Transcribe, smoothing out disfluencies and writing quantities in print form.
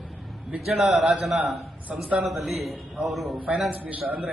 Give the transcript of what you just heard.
ಬಿಜ್ಜಳ ರಾಜನ ಸಂಸ್ಥಾನದಲ್ಲಿ ಅವರು ಫೈನಾನ್ಸ್ ಮಿನಿಸ್ಟರ್ ಅಂದ್ರೆ.